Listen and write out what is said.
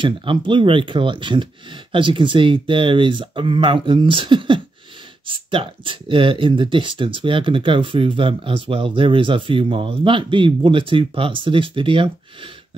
And Blu-ray collection. As you can see, there is mountains stacked in the distance. We are going to go through them as well. There is a few more. There might be one or two parts to this video.